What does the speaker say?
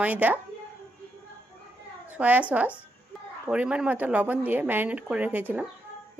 ময়দা, soya sauce, পরিমাণ মতো লবণ দিয়ে ম্যারিনেট করে রেখেছিলাম।